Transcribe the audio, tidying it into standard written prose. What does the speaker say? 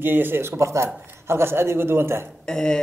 Geeya si ay isku bartaan, halkaas aad ay uga duwan tahay.